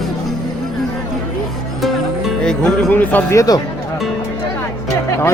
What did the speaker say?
এই ঘুগনি ফুগনি সব দিয়ে তো।